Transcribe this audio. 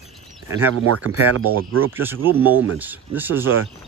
and have a more compatible group, just little moments. This is a